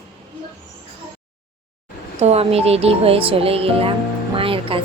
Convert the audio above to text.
তো আমি রেডি হয়ে চলে গেলাম মায়ের কাছে।